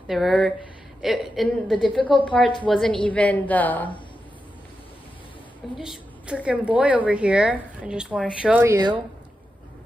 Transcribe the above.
And the difficult parts wasn't even this freaking boy over here. I just want to show you.